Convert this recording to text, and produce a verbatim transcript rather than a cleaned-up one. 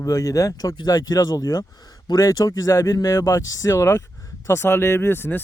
Bu bölgede çok güzel kiraz oluyor. Buraya çok güzel bir meyve bahçesi olarak tasarlayabilirsiniz.